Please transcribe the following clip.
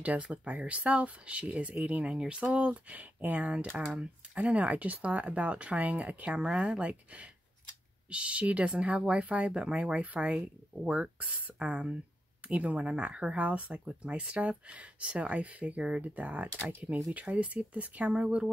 Does live by herself. She is 89 years old, and I don't know, I just thought about trying a camera. Like, she doesn't have Wi-Fi, but my Wi-Fi works even when I'm at her house, like with my stuff. So I figured that I could maybe try to see if this camera would work.